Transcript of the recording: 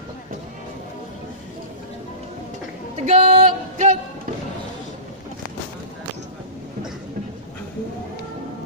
Tegak, gerak.